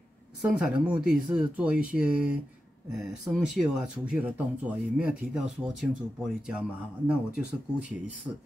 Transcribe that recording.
生产的目的是做一些生锈啊、除锈的动作，也没有提到说清除玻璃胶嘛哈。那我就是姑且一试。